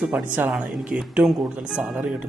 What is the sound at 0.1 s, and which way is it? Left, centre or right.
Speech, right.